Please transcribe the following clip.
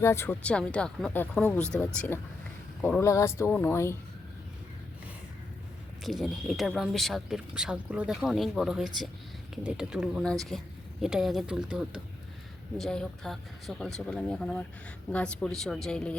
গাছ হচ্ছে আমি তো এখনও বুঝতে পারছি না। করলা গাছ তো ও নয়, কি জানি। এটার ব্রাহ্মী শাকগুলো দেখো অনেক বড় হয়েছে, কিন্তু এটা তুলবো না আজকে, এটাই আগে তুলতে হতো। যাই হোক থাক, সকাল সকাল আমি এখন আমার গাছ পরিচর্যায় লেগে।